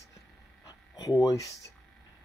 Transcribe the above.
hoist.